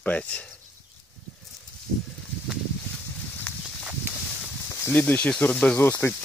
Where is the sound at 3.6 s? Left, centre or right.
Right.